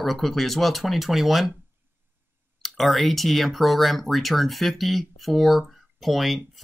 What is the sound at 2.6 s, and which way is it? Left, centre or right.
Speech, centre.